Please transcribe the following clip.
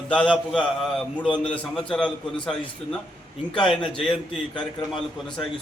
దాదాపుగా 300 సంవత్సరాలు కొనసాగిస్తున్న ఇంకా ఆయన జయంతి కార్యక్రమాలు.